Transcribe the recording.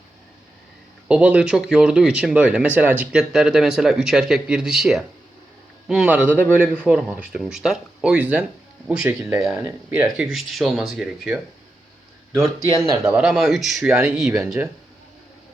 O balığı çok yorduğu için böyle. Mesela cikletlerde mesela 3 erkek bir dişi ya. Bunlarda da böyle bir form oluşturmuşlar. O yüzden bu şekilde yani. Bir erkek 3 dişi olması gerekiyor. 4 diyenler de var ama 3 yani iyi bence.